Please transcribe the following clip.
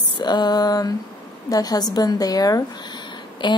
That has been there.